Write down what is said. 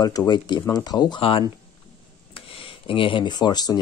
To weight tih hmang tho khan enge hemi force chu.